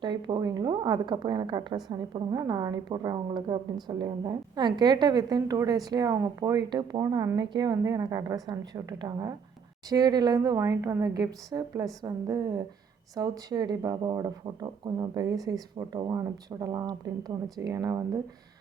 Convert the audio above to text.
ஆகி போவீங்களோ அதுக்கப்புறம் எனக்கு அட்ரஸ் அனுப்பிவிடுங்க, நான் அனுப்பிவிட்றேன் உங்களுக்கு அப்படின்னு சொல்லியிருந்தேன். நான் கேட்ட வித்தின் 2 டேஸ்லேயே அவங்க போயிட்டு போன அன்னைக்கே வந்து எனக்கு அட்ரஸ் அனுப்பிச்சி விட்டுட்டாங்க. ஷீரடியிலேருந்து வாங்கிட்டு வந்த கிஃப்ட்ஸு ப்ளஸ் வந்து சவுத் ஷீரடி பாபாவோட ஃபோட்டோ, கொஞ்சம் பெரிய சைஸ் ஃபோட்டோவும் அனுப்பிச்சி விடலாம் அப்படின்னு தோணுச்சு. ஏன்னா வந்து